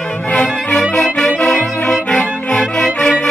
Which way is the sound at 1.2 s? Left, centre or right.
Left.